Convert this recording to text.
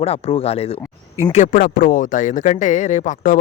కూడా అప్రూవ్ కాలేదు. ఇంకెప్పుడు అప్రూవ్ అవుతాయి? ఎందుకంటే రేపు అక్టోబర్.